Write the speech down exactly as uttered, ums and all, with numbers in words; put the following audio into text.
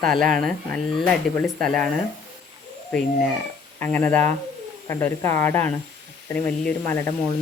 സ്ഥലമാണ്, നല്ല അടിപൊളി സ്ഥലമാണ്. പിന്നെ അങ്ങനെ ദാ കണ്ടോ, ഒരു കാടാണ്. അത്രയും വലിയൊരു മലയുടെ മുകളിൽ.